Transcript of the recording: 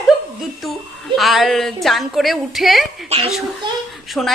দুত্তু। আর চান করে উঠে সোনা।